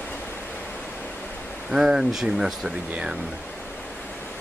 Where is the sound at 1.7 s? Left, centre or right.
Centre.